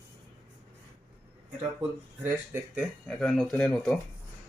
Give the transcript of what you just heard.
এটা full fresh দেখতে, একেবারে নতুনের মতো।